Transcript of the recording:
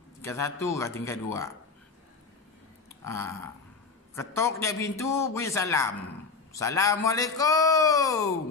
Tingkat 1 ke tingkat 2. Ketok je pintu, beri salam. Assalamualaikum.